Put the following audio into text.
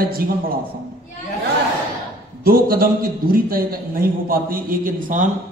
जीवन बड़ा आसान है। दो कदम की दूरी तय नहीं हो पाती। एक इंसान।